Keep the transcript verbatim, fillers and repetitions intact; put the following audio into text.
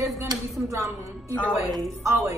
There's gonna be some drama either Always. way. Always.